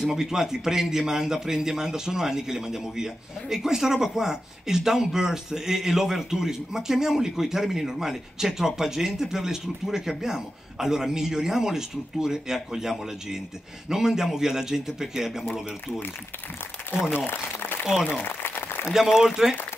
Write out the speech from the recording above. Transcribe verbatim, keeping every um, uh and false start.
Siamo abituati, prendi e manda, prendi e manda, sono anni che le mandiamo via. E questa roba qua, il downburst e, e l'overtourism, ma chiamiamoli coi termini normali, c'è troppa gente per le strutture che abbiamo. Allora miglioriamo le strutture e accogliamo la gente. Non mandiamo via la gente perché abbiamo l'overtourism. Oh no, oh no. Andiamo oltre.